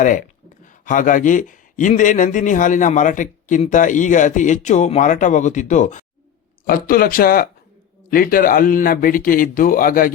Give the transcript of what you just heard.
ಹಾಗಾಗಿ ಹಿಂದೆ ನಂದಿನಿ ಹಾಲಿನ ಮಾರಾಟಕ್ಕಿಂತ ಈಗ ಅತಿ ಹೆಚ್ಚು ಮಾರಾಟವಾಗುತ್ತಿದ್ದು, 10 ಲಕ್ಷ ಲೀಟರ್ ಹಾಲಿನ ಬೇಡಿಕೆ ಇದ್ದು, ಹಾಗಾಗಿ.